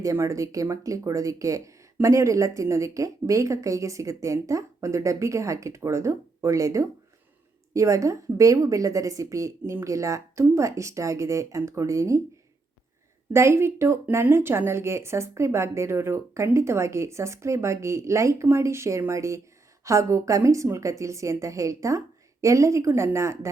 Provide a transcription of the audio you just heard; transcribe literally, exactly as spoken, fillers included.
ಮಾಡೋದಕ್ಕೆ, ಮಕ್ಕಳಿಗೆ ಕೊಡೋದಕ್ಕೆ, ಮನೆಯವರೆಲ್ಲ ತಿನ್ನೋದಕ್ಕೆ ಬೇಗ ಕೈಗೆ ಸಿಗುತ್ತೆ ಅಂತ ಒಂದು ಡಬ್ಬಿಗೆ ಹಾಕಿಟ್ಕೊಳ್ಳೋದು ಒಳ್ಳೆಯದು. ಇವಾಗ ಬೇವು ಬೆಲ್ಲದ ರೆಸಿಪಿ ನಿಮಗೆಲ್ಲ ತುಂಬ ಇಷ್ಟ ಆಗಿದೆ ಅಂದ್ಕೊಂಡಿದ್ದೀನಿ. ದಯವಿಟ್ಟು ನನ್ನ ಚಾನಲ್ಗೆ ಸಬ್ಸ್ಕ್ರೈಬ್ ಆಗದೇ ಇರೋರು ಖಂಡಿತವಾಗಿ ಸಬ್ಸ್ಕ್ರೈಬ್ ಆಗಿ, ಲೈಕ್ ಮಾಡಿ, ಶೇರ್ ಮಾಡಿ ಹಾಗೂ ಕಮೆಂಟ್ಸ್ ಮೂಲಕ ತಿಳಿಸಿ ಅಂತ ಹೇಳ್ತಾ ಎಲ್ಲರಿಗೂ ನನ್ನ.